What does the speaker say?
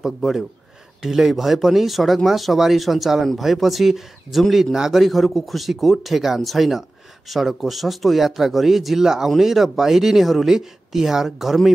बढ्यो। ढिलै भए पनि सडकमा सवारी सञ्चालन भएपछि जुम्ली नागरिकहरूको खुसीको ठेगान छैन। सडकको सस्तो यात्रा गरी जिल्ला आउने र बाहिरिनेहरूले तिहार घरमै।